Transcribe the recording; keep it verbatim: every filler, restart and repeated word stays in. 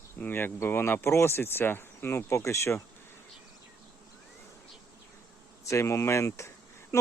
Якби вона проситься. Ну, поки що цей момент.